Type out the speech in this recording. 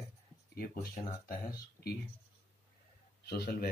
ये क्वेश्चन आता है कि सोशल।